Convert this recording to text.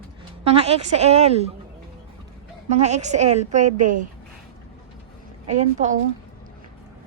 Mga XL. Mga XL, pwede. Ayan pa oh.